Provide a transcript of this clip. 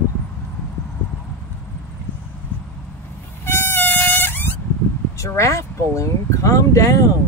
Giraffe balloon, calm down.